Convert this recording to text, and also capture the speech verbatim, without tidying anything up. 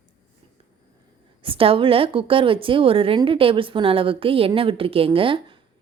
ஸ்டவ்வில் குக்கர் வச்சு ஒரு ரெண்டு டேபிள் ஸ்பூன் அளவுக்கு எண்ணெய் விட்டுருக்கேங்க.